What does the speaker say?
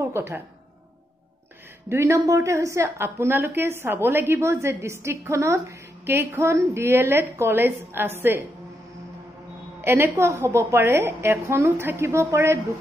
কথা। 2 নম্বৰতে হৈছে, আপোনালোকে চাব লাগিব যে ডিষ্ট্ৰিক্টখনত কেইখন DElEd college আছে। এনেকুৱা হ'ব পাৰে, এখনো থাকিব পাৰে।